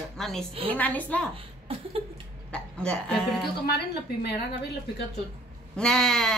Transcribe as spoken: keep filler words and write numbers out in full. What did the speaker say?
Manis. Ini manis lah. Tak, enggak. Barbeque kemarin lebih merah tapi lebih kecut. Nah.